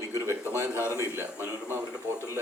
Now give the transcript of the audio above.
എനിക്കൊരു വ്യക്തമായ ധാരണയില്ല. മനോരമ അവരുടെ പോർട്ടലിൽ.